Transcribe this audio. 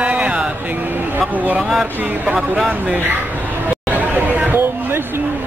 Ya, sing aku kurang ngerti pengaturane. Kome sing.